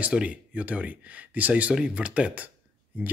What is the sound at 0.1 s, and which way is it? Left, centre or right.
Speech, right.